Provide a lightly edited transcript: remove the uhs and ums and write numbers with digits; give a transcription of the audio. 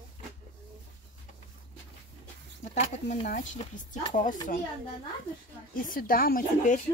Вот так вот мы начали плести косу. И сюда мы теперь.